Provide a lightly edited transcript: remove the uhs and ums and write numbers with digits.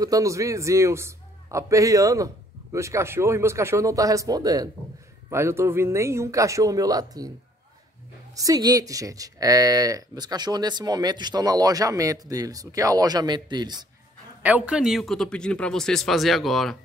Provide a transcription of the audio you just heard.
Escutando os vizinhos aperreando meus cachorros e meus cachorros não estão respondendo. Mas eu tô ouvindo nenhum cachorro meu latindo. Seguinte, gente, meus cachorros nesse momento estão no alojamento deles. O que é o alojamento deles? É o canil que eu tô pedindo para vocês fazer agora.